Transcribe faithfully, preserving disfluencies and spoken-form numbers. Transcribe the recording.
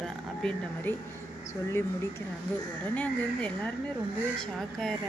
அப்படின்ற மாதிரி சொல்லி முடிக்கிறாங்க. உடனே அங்கேருந்து எல்லாருமே ரொம்பவே ஷாக் ஆயிடுறாங்க.